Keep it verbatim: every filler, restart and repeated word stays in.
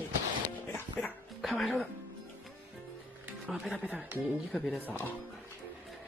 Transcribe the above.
别打，别打，开玩笑的。啊，别打，别打，你你可别来扫啊！